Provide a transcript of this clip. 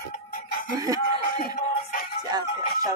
Si ate. Shout.